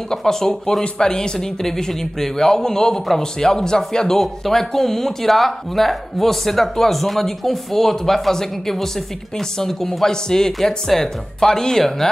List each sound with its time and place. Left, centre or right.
0.1 s speech: centre